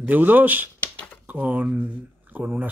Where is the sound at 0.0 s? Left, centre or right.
Right.